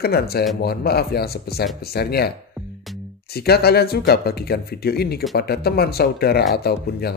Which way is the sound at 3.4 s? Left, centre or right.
Left.